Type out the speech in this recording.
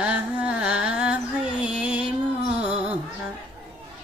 Hai mo.